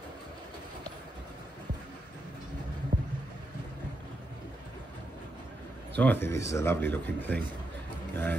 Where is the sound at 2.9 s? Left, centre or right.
Right.